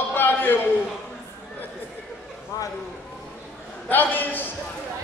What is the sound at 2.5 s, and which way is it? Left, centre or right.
Speech, left.